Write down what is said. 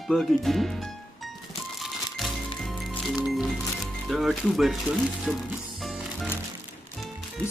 Packaging. So there are two versions of this. This